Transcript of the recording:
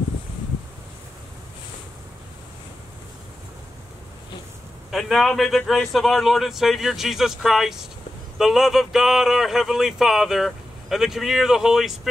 And now may the grace of our Lord and Savior Jesus Christ, the love of God our Heavenly Father, and the communion of the Holy Spirit.